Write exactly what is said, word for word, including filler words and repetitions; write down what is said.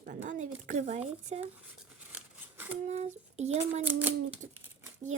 Вона не відкривається. У нас є в мене тут є.